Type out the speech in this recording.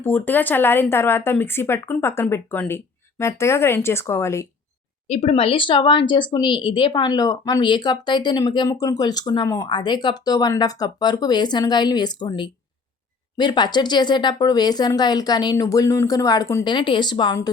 పూర్తిగా చల్లారిన తర్వాత మిక్సీ పట్టుకుని పక్కన పెట్టుకోండి. మెత్తగా గ్రైండ్ చేసుకోవాలి. ఇప్పుడు మళ్ళీ స్టవ్ ఆన్ చేసుకుని ఇదే పాన్లో మనం ఏ కప్తో అయితే నిమ్మకాయ ముక్కను కొలుచుకున్నామో అదే కప్తో 1.5 కప్ వరకు వేరుశనగాయలు వేసుకోండి. మీరు పచ్చడి చేసేటప్పుడు వేరుశనగాయలు కానీ నువ్వుల నూనె కానీ వాడుకుంటేనే టేస్ట్ బాగుంటుంది.